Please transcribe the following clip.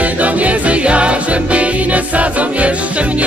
Do między jarzębinę sadzą, jeszcze mnie.